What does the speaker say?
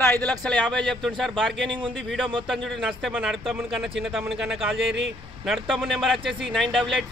5,50,000 చెప్తుంది sir, bargaining ఉంది. Video మొత్తం చూడి, నచ్చితే మన నడుతమ్ముని కన్నా చిన్న తమ్ముని కన్నా కాల్ చేయరి. నడుతమ్ముని నెంబర్ వచ్చేసి 988.